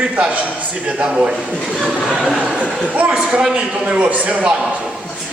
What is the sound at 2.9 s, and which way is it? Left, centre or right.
Speech, right.